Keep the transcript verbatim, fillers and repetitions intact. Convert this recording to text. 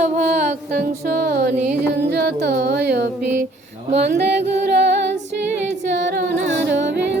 ভক্তাংশ নিযুঞ্জতয়পি বন্দে গুরু শ্রীচরণারবিন্দ।